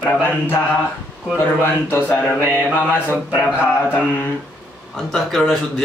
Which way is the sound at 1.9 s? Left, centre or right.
Left.